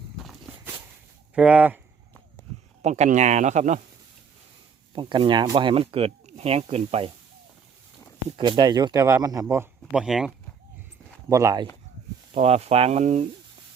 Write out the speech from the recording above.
เพื่อ ป้องกันหญ้าเนาะครับเนาะ ป้องกันหญ้าบ่ให้มันเกิดแห้งเกินไป มันเกิดได้อยู่แต่ว่ามันหาบ่แห้ง บ่หลาย เพราะว่าฟางมัน